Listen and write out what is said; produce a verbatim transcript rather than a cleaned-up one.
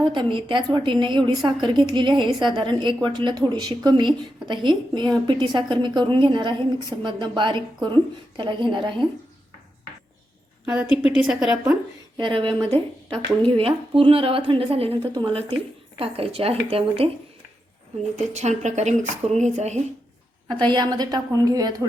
होता मी त्याच वाटीने एवढी साखर घेतलेली आहे, साधारण एक वाटीला थोडीशी कमी. आता ही मी पिठी साखर मी करून घेणार आहे, मिक्सरमधनं बारीक करून त्याला घेणार आहे. आता ती पिठी साखर आपण या रव्यामध्ये टाकून घेऊया. पूर्ण रवा थंड झाल्यानंतर तुम्हाला ती टाकायची आहे त्यामध्ये आणि ते छान प्रकारे मिक्स करून घ्यायचं आहे. आता यामध्ये टाकून घेऊया थोडी.